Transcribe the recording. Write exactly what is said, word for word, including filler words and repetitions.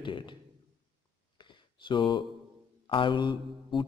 So I will put